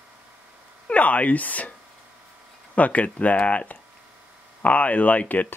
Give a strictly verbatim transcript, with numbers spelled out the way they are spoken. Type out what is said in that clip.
Nice. Look at that. I like it.